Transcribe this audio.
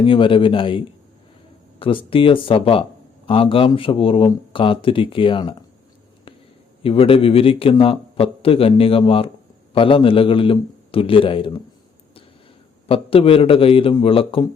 മടങ്ങിവരവിനായി ക്രിസ്തീയ സഭ ആകാംക്ഷപൂർവം കാത്തിരിക്കുകയാണ്. ഇവിടെ വിവരിക്കുന്ന 10 കന്യകമാർ പല നിലകളിലും തുല്യരായിരുന്നു. 10 പേരുടെ കയ്യിലും വിളക്കും